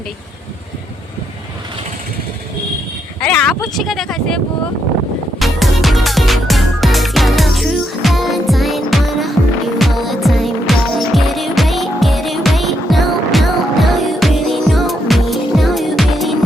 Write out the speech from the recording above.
అరే ఆపొచ్చు కదా కాసేపు. You're my true Valentine, wanna hold you all the time. Gotta get it right, get it right. Now, now, now you really know me. Now you really.